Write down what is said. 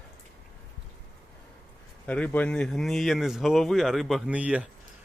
Риба не гниє не з голови, а риба гниє.